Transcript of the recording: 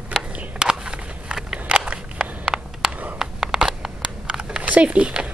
Safety.